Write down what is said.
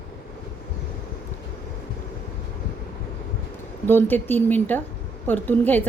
2 ते 3 मिनटं परतून घ्यायचं.